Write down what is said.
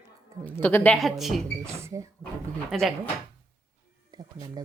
তোকে দেখাচ্ছি। দেখ। তখন আমরা।